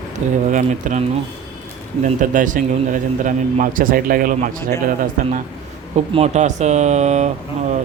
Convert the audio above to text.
तर हे बघा मित्रांनो, नंतर दर्शन घेऊन झाल्याच्यानंतर आम्ही मागच्या साईडला गेलो. मागच्या साईडला जात असताना खूप मोठं असं.